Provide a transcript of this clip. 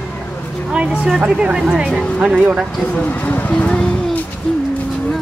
अहिले सोचेकै पनि छैन। होइन, एउटा।